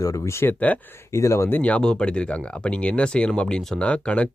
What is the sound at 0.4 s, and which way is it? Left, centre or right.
Speech, left.